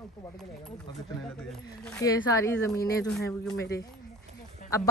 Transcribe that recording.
ये सारी ज़मीनें जो हैं वो मेरे।